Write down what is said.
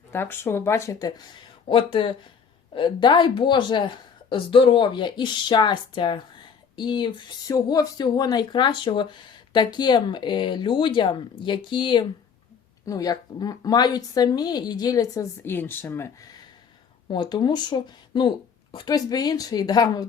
Так що, ви бачите, от дай Боже здоров'я і щастя, і всього-всього найкращого таким людям, які, ну, як мають самі і діляться з іншими. О, тому що, ну, хтось би інший, да,